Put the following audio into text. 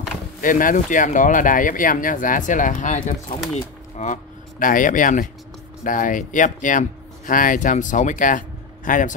Lên mã giúp cho em đó là đài FM nhá, giá sẽ là 260.000. Đó, đài FM này, đài FM 260k. 260.